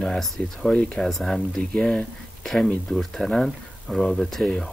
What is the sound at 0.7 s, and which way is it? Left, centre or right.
Speech, centre.